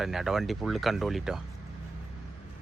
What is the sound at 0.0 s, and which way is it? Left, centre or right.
Speech, centre.